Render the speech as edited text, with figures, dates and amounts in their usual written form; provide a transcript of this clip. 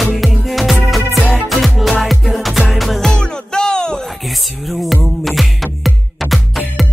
Queen, to protect it like a diamond. Uno, dos. Well, I guess you don't want me.